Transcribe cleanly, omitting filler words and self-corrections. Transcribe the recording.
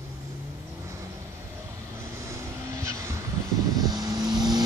(no speech)